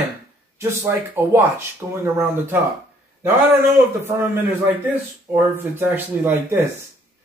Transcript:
Just like a watch going around the top. Now, I don't know if the firmament is like this or if it's actually like this.